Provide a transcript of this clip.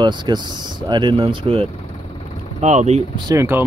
Because I didn't unscrew it. Oh, the steering column.